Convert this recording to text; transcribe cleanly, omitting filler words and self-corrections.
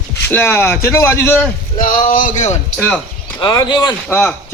એટલે કેટલું વાજુ છે? આગેવાન. આગેવાન. હા.